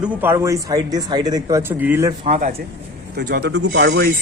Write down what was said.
যতটুকু পারবো এই সাইড দিয়ে, সাইডে দেখতে পাচ্ছ গ্রিলের ফাঁক আছে, তো যতটুকু পারবো এই।